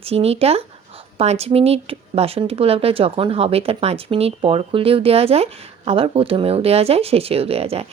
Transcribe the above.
চিনিটা 5 মিনিট বাসন্তী পোলাওটা যখন হবে তার 5 মিনিট পর খুলেও দেওয়া যায়, আবার প্রথমেও দেওয়া যায়, শেষেও দেওয়া যায়।